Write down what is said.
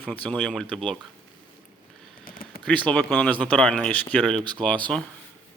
Функціонує мультиблок. Крісло виконане з натуральної шкіри люкс класу.